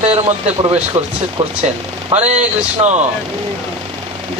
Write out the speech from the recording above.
মধ্যে প্রবেশ করছেন। হরে কৃষ্ণ।